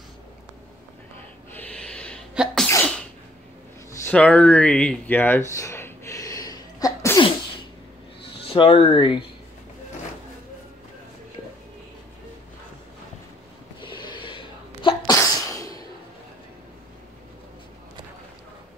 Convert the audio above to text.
Sorry, guys. Sorry.